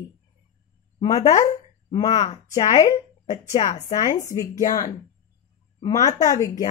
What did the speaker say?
Mother माँ, child बच्चा, science विज्ञान, माता विज्ञान।